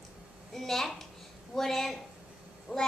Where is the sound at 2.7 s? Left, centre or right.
Centre.